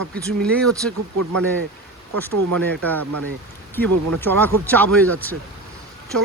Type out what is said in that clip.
সব কিছু মিলেই হচ্ছে খুব মানে কষ্ট, মানে একটা মানে কি বলবো না, চলা খুব চাপ হয়ে যাচ্ছে। চলো।